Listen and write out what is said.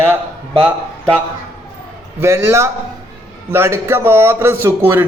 ബ ത. വെള്ള നടുക്ക മാത്രം സുക്കൂനുണ്ട്.